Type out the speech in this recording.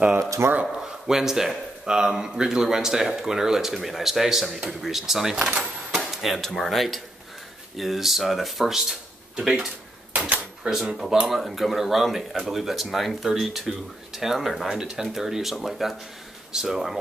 Tomorrow, Wednesday, regular Wednesday, I have to go in early. It's going to be a nice day, 72 degrees and sunny. And tomorrow night is the first debate between President Obama and Governor Romney. I believe that's 9:30 to 10 or 9 to 10:30 or something like that. So I'm